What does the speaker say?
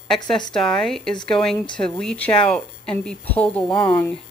Excess dye is going to leach out and be pulled along.